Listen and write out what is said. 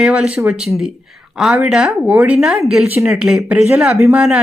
మోయవలసి వచ్చింది. ఆవిడ ఓడినా గెలిచినట్లే. ప్రజల అభిమానాన్ని.